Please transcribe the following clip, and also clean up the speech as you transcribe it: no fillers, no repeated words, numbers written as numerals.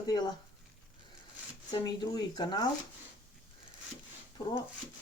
Це мій другий канал про.